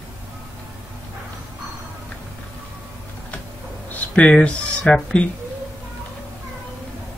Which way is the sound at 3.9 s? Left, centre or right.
Centre.